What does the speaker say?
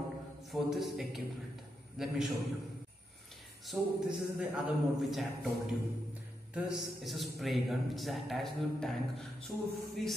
For this equipment, let me show you. So this is the other mode which I have told you. This is a spray gun which is attached to the tank. So if we